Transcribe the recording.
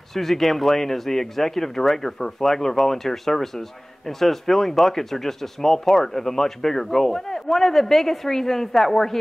Susie Gamblin is the executive director for Flagler Volunteer Services and says filling buckets are just a small part of a much bigger goal. One of the biggest reasons that we're